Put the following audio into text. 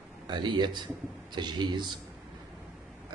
آلية تجهيز.